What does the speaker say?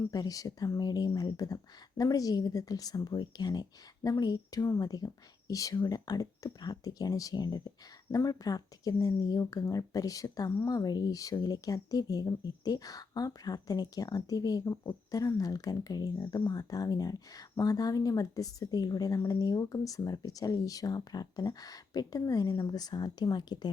പരിശുദ്ധ അമ്മയുടെയും അത്ഭുതം നമ്മുടെ ജീവിതത്തിൽ സംഭവിക്കാനായി നമ്മൾ ഏറ്റവും അധികം ഈശോയോട് അടുത്ത് പ്രാർത്ഥിക്കുകയാണ് ചെയ്യേണ്ടത്. നമ്മൾ പ്രാർത്ഥിക്കുന്ന നിയോഗങ്ങൾ പരിശുദ്ധ അമ്മ വഴി ഈശോയിലേക്ക് അതിവേഗം എത്തി ആ പ്രാർത്ഥനയ്ക്ക് അതിവേഗം ഉത്തരം നൽകാൻ കഴിയുന്നത് മാതാവിനാണ്. മാതാവിന്റെ മധ്യസ്ഥതയിലൂടെ നമ്മുടെ നിയോഗം സമർപ്പിച്ചാൽ ഈശോ ആ പ്രാർത്ഥന പെട്ടെന്ന് തന്നെ നമുക്ക് സാധ്യമാക്കി തരും.